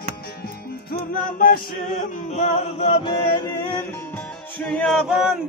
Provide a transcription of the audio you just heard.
Turna başım darda benim, şu yaban.